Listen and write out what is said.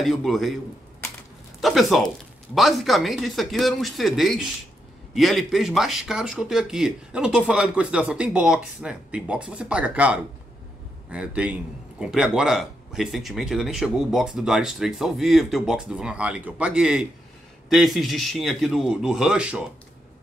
Ali o Blu-ray. Então, pessoal, basicamente isso aqui eram os CDs e LPs mais caros que eu tenho aqui. Eu não tô falando em consideração, tem box, né? Tem box você paga caro. É, tem. Comprei agora, recentemente, ainda nem chegou o box do Dire Straits ao vivo, tem o box do Van Halen que eu paguei. Tem esses disquinhos aqui do Rush, ó.